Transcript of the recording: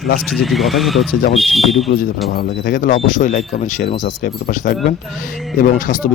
লাস্টে যেটি কথা সেটা হচ্ছে যে আমাদের ভিডিওগুলো যদি আপনার ভালো লাগে থাকে তাহলে অবশ্যই like, comment, share এবং সাবস্ক্রাইব করে পাশে থাকবেন এবং স্বাস্থ্য।